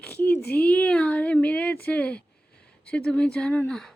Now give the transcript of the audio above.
কি যে হারে মেরেছে সে তুমি জানো না।